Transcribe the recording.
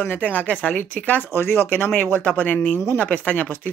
Donde tenga que salir, chicas, os digo que no me he vuelto a poner ninguna pestaña postiza.